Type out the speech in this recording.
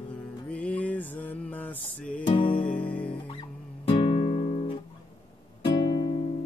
The reason I sing.